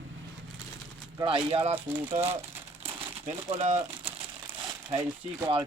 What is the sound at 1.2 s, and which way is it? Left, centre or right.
Speech, centre.